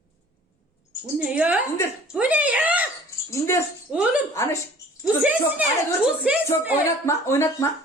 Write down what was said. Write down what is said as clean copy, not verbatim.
Bu ne ya? İndir. Bu ne ya? İndir. Oğlum. Anış. Dur, Bu ses ne? çok, Anne dur, çok, Bu ses çok ne? oynatma, oynatma.